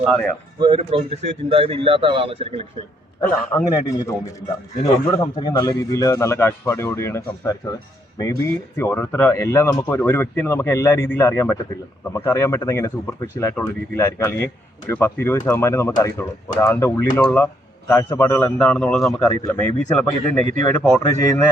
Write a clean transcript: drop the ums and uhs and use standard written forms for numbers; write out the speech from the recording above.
അറിയാം. ഒരു പ്രോഗ്രസീവ് ചിന്താഗതി ഇല്ലാത്ത ആളാണ് ശരിക്കും ലക്ഷ്മി? അല്ല, അങ്ങനെയായിട്ട് എനിക്ക് തോന്നിയിട്ടില്ല. ഇനി എന്നോട് സംസാരിക്കാൻ നല്ല രീതിയിൽ നല്ല കാഴ്ചപ്പാടോടെയാണ് സംസാരിച്ചത്. മേ ബി ഓരോരുത്തർ എല്ലാം നമുക്ക് ഒരു വ്യക്തിനെ നമുക്ക് എല്ലാ രീതിയിലും അറിയാൻ പറ്റത്തില്ല. നമുക്കറിയാൻ പറ്റുന്ന ഇങ്ങനെ സൂപ്പർഫിഷ്യൽ ആയിട്ടുള്ള രീതിയിലായിരിക്കും, അല്ലെങ്കിൽ ഒരു 10-20% നമുക്ക് അറിയത്തുള്ളൂ. ഒരാളുടെ ഉള്ളിലുള്ള കാഴ്ചപ്പാടുകൾ എന്താണെന്നുള്ളത് നമുക്ക് അറിയത്തില്ല. മേ ബി ചിലപ്പോൾ ഇത് നെഗറ്റീവായിട്ട് പോർട്രേ ചെയ്യുന്ന.